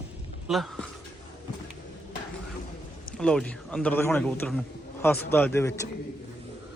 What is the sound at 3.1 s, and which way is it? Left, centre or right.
A man's voice, centre.